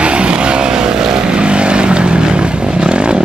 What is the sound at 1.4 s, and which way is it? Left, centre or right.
Vehicle, right.